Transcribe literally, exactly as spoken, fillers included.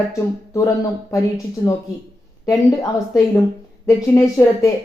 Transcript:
അടച്ചും തുറന്നും പരീക്ഷിച്ചു നോക്കി. രണ്ട് അവസ്ഥയിലും ദക്ഷിണേശ്വരത്തെ.